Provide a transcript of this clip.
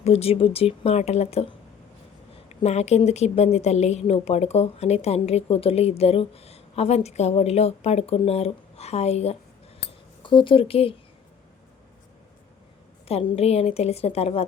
బుజ్జి బుజ్జి మాటలతో. నాకెందుకు ఇబ్బంది తల్లి, నువ్వు పడుకో అని తండ్రి కూతుర్లు ఇద్దరు అవంతిక ఒడిలో పడుకున్నారు హాయిగా. కూతురికి తండ్రి అని తెలిసిన తర్వాత.